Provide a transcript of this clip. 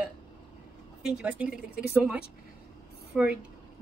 Thank you guys, thank you, thank you, thank you, thank you so much for.